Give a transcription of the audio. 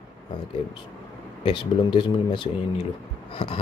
Okay. Sebelum tu semua masuk yang ni dulu.